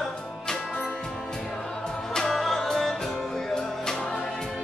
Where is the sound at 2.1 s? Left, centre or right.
Centre.